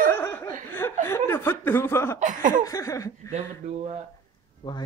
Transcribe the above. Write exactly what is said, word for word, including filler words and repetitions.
Dapat dua. Dapat dua. Wah.